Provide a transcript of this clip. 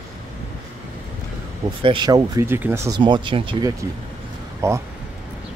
Vou fechar o vídeo aqui nessas motinhas antigas aqui. Ó.